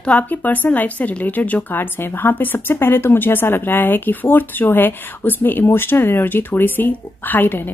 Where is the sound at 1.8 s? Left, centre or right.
Left.